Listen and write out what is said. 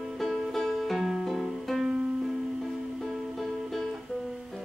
(no speech)